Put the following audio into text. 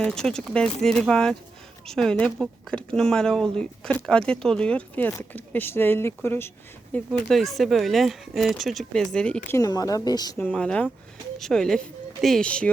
Çocuk bezleri var. Şöyle bu 40 numara oluyor. 40 adet oluyor. Fiyatı 45 lira 50 kuruş. Burada ise böyle çocuk bezleri 2 numara, 5 numara şöyle değişiyor.